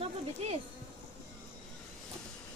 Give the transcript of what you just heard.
Apa bitis?